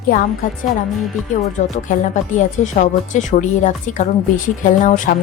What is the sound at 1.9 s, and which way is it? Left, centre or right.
A woman's voice, left.